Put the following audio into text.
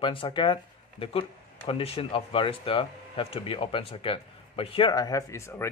Open circuit, the good condition of varistor have to be open circuit. But here I have is already